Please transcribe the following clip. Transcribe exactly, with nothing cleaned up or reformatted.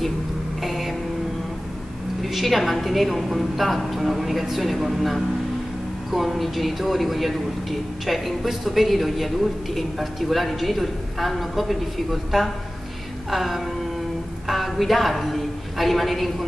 Ehm, riuscire a mantenere un contatto, una comunicazione con, con i genitori, con gli adulti. Cioè in questo periodo gli adulti e in particolare i genitori hanno proprio difficoltà um, a guidarli, a rimanere in contatto.